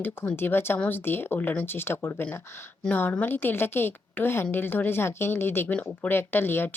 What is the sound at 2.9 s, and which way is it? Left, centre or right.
A woman's voice, left.